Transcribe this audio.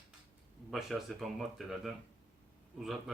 Baş ağrısı yapan maddelerden uzaklaş.